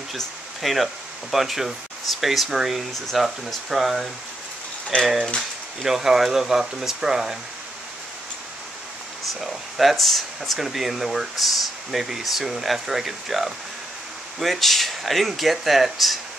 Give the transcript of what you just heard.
Just paint up a bunch of Space Marines as Optimus Prime, and you know how I love Optimus Prime. So that's going to be in the works maybe soon after I get a job. Which I didn't get that.